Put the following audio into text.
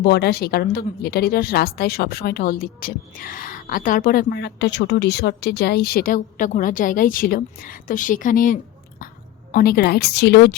Border, সেই কারণে তো মিলিটারিরা রাস্তায় সবসময় টহল দিচ্ছে। আর তারপর আমরা একটা ছোটো রিসর্টে যাই, সেটাও একটা ঘোরার জায়গাই ছিল। তো সেখানে অনেক রাইডস ছিল।